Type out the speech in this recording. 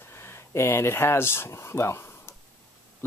And it has, well,